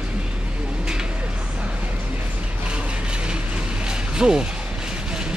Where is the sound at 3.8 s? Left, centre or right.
Centre.